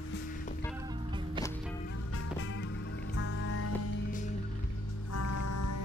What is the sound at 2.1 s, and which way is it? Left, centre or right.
Music, left.